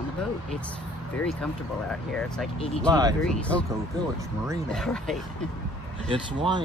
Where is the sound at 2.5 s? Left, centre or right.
Centre.